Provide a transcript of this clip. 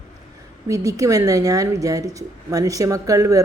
വിധിക്കുമെന്ന് ഞാൻ വിചാരിച്ചു. മനുഷ്യമക്കൾ.